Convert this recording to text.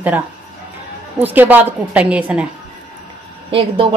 तरह। उसके बाद कूटेंगे इसने एक दो।